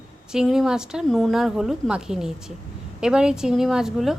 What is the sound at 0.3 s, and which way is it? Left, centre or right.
A woman's voice, centre.